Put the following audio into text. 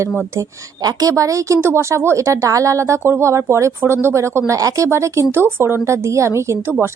মধ্যে। একেবারেই কিন্তু বসাবো, এটা ডাল আলাদা করব, আবার পরে ফোড়ন দেবো এরকম না, একেবারে কিন্তু ফোড়নটা দিয়ে আমি কিন্তু।